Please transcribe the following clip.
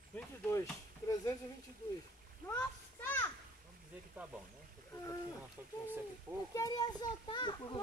22. 322. Nossa! Vamos dizer que tá bom, né? Você colocou assim, uma foi com cento e pouco. Eu queria soltar.